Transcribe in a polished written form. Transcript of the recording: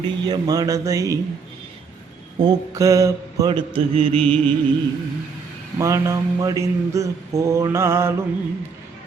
மனதை ஊக்கப்படுத்துகிறீர். மனம் மடிந்து போனாலும்.